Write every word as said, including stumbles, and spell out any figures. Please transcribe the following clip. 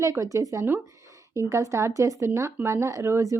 వచ్చేసాను. ఇంకా స్టార్ట్ చేస్తున్నా మన రోజు.